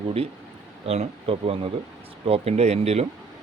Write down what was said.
കൂടി ആണ് ടോപ്പ് വന്നത്. ടോപ്പിന്റെ എൻഡിലും.